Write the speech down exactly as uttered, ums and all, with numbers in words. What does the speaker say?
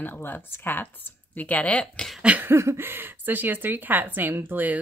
Loves cats. We get it. So she has three cats named Blue,